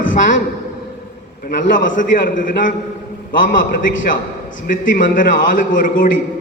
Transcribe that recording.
Fan. இப்போ நல்லா வசதியாக இருந்ததுன்னா வாமா பிரதீக்ஷா, ஸ்மிருதி மந்தனா ஆளுக்கு 1 கோடி.